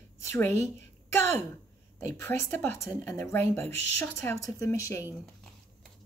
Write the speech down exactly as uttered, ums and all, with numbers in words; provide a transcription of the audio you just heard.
three, go! They pressed a button and the rainbow shot out of the machine.